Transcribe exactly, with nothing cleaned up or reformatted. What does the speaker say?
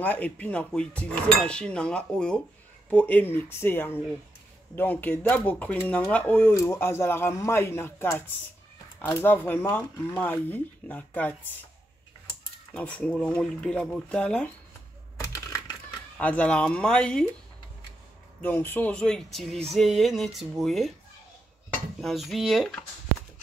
Et puis nakoutiliser machine na nga oyo mpo emixe yango. Donc double cream na nga oyo oyo azalaka mai na kati, aza vraiment mai na kati. Nafungola yango libela, botala, azalaka mai. Donc so ozoutiliser ye neti boye, nazwi ye.